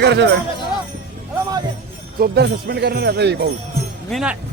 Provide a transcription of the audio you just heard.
Chopdar suspend करणार आता हे भाऊ. मी नाही.